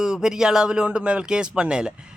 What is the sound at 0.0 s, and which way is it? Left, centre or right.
A man's voice, centre.